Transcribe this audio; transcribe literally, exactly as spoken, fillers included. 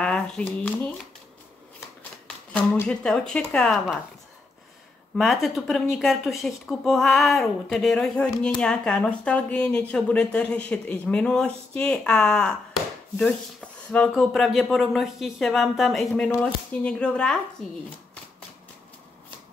Září. Co můžete očekávat? Máte tu první kartu šestku pohárů, tedy rozhodně nějaká nostalgie, něco budete řešit i z minulosti a dost s velkou pravděpodobností se vám tam i z minulosti někdo vrátí.